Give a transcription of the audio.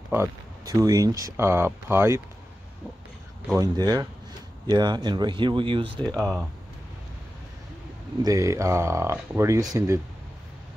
2-inch pipe going there. Yeah, and right here we use we're using the